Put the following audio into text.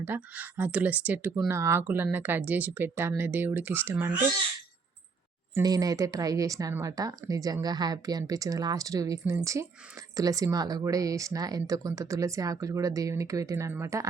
ఆ తులసి చెట్టుకున్న ఆకులన్నా కట్ చేసి పెట్టాలని దేవుడికి ఇష్టం అంటే నేనైతే ట్రై చేసిన అనమాట. నిజంగా హ్యాపీ అనిపించింది. లాస్ట్ 2 వీక్ నుంచి తులసి మాల కూడా వేసిన, ఎంతో కొంత తులసి ఆకులు కూడా దేవునికి పెట్టిన అనమాట.